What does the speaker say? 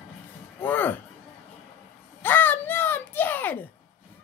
What? Oh no, I'm dead!